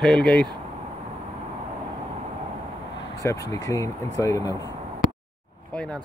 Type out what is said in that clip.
Tailgate, exceptionally clean inside and out. Finance.